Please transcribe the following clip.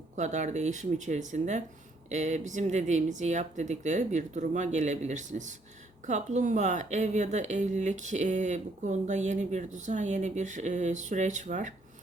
Bu kadar değişim içerisinde bizim dediğimizi yap dedikleri bir duruma gelebilirsiniz. Kaplumbağa, ev ya da evlilik, bu konuda yeni bir düzen, yeni bir süreç var.